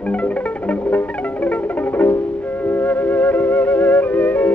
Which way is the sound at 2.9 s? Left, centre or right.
Left.